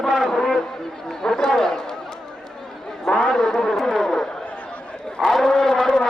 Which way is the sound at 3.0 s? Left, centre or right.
Left.